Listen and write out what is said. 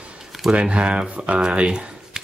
We then have a